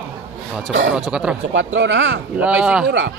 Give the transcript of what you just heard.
8-4, 8-4. 8-4 na ha. Wapay sigura.